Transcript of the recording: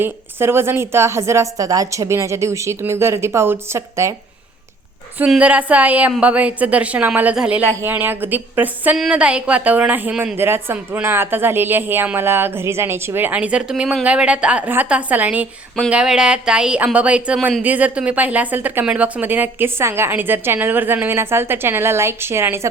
सर्वजण इथं हजर असतात आज छबिनाच्या दिवशी. तुम्ही गर्दी पाहू शकताय. सुंदर असं आई अंबाबाईचं दर्शन आम्हाला झालेलं आहे आणि अगदी प्रसन्नदायक वातावरण आहे मंदिरात संपूर्ण. आता झालेली आहे आम्हाला घरी जाण्याची वेळ. आणि जर तुम्ही मंगळवेढ्यात राहत असाल आणि मंगळवेढ्यात आई अंबाबाईचं मंदिर जर तुम्ही पाहिलं असेल तर कमेंट बॉक्समध्ये नक्कीच सांगा. आणि जर चॅनलवर जर नवीन असाल तर चॅनलला लाईक, शेअर आणि